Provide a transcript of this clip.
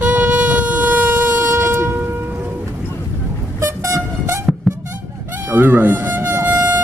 Shall we rise?